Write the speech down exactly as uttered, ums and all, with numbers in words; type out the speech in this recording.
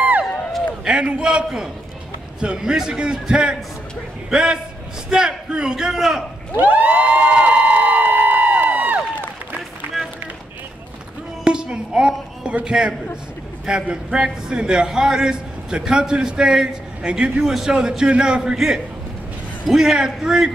And welcome to Michigan Tech's Best Step Crew. Give it up. This semester, crews from all over campus have been practicing their hardest to come to the stage and give you a show that you'll never forget. We have three